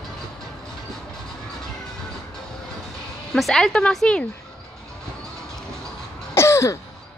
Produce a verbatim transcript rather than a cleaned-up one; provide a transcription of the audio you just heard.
Mas alto, Maxine.